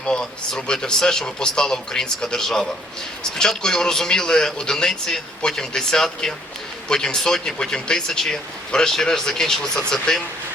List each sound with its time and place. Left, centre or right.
0.0 s speech: centre